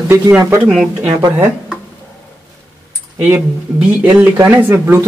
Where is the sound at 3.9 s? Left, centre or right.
Centre.